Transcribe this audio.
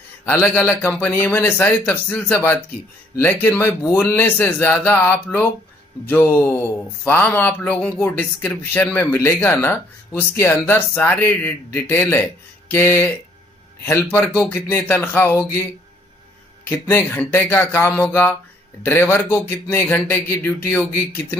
अलग अलग कंपनी है, मैंने सारी तफसील से बात की। लेकिन मैं बोलने से ज़्यादा आप लोग जो फॉर्म आप लोगों को डिस्क्रिप्शन में मिलेगा ना, उसके अंदर सारी डिटेल है कि हेल्पर को कितनी तनख्वाह होगी, कितने घंटे का काम होगा, ड्राइवर को कितने घंटे की ड्यूटी होगी, कितने।